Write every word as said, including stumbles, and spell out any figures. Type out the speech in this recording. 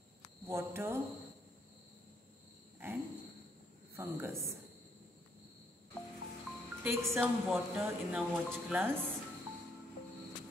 Water and fungus. Take some water in a watch glass.